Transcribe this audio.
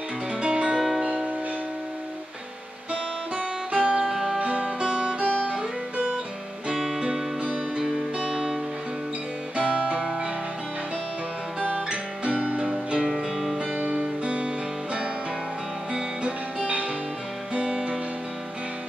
(no speech)